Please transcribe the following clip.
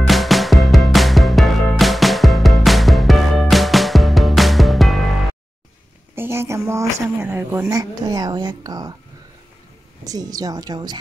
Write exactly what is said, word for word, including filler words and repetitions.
呢間咁窩心嘅旅館呢，都有一個自助早餐。